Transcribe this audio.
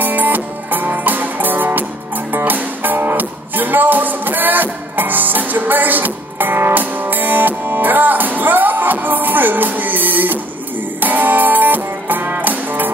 You know it's a bad situation, and I love my little friend Louise.